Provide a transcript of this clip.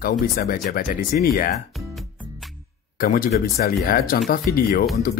Kamu bisa baca-baca di sini ya. Kamu juga bisa lihat contoh video untuk